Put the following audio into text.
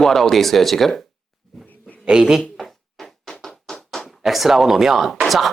구하라고 돼 있어요, 지금? AD? X라고 놓으면, 자,